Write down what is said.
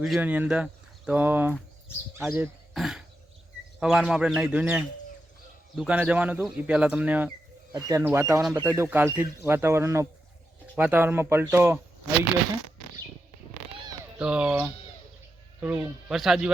વિડીયોની અંદર. તો આજે સવારમાં આપણે નહીં ધોઈને દુકાને જવાનું હતું. એ પહેલાં તમને અત્યારનું વાતાવરણ બતાવી દઉં. કાલથી જ વાતાવરણમાં પલટો આવી ગયો છે, તો થોડું વરસાદી.